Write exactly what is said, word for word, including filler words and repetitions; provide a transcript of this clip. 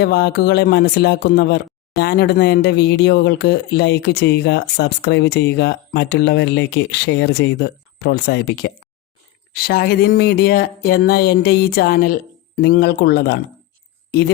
വാക്കുകളെ മനസ്സിലാക്കുന്നവർ ഞാനിടുന്ന എന്റെ വീഡിയോകൾക്ക് ലൈക്ക് ചെയ്യുക, സബ്സ്ക്രൈബ് ചെയ്യുക, മറ്റുള്ളവരിലേക്ക് ഷെയർ ചെയ്ത് പ്രോത്സാഹിപ്പിക്കുക. ഷാഹിദീൻ മീഡിയ എന്ന എന്റെ ഈ ചാനൽ നിങ്ങൾക്കുള്ളതാണ്. ഇത്.